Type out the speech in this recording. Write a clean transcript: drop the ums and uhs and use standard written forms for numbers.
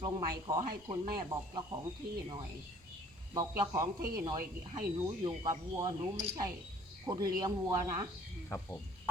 ลงใหม่ขอให้คุณแม่บอกเจ้าของที่หน่อย บอกเจ้าของที่หน่อย ให้หนูอยู่กับวัวหนูไม่ใช่คนเลี้ยงวัวนะ ครับผม